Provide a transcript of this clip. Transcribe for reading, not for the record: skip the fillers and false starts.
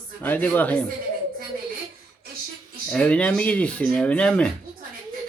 Hadi bakayım. Evine mi gidiyorsun, evine mi?